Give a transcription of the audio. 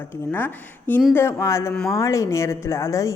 பார்த்திங்கன்னா இந்த மாலை நேரத்தில், அதாவது.